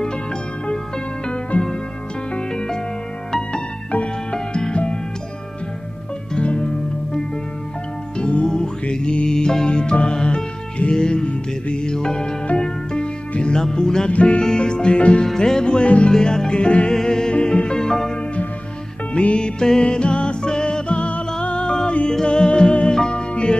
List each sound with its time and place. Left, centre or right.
1.5 s music: left
3.3 s music: centre
3.9 s music: left
6.3 s music: left
8.2 s music: left
14.1 s music: left
14.4 s music: centre
15.2 s music: centre
16.1 s music: centre
16.9 s music: centre
19.1 s music: left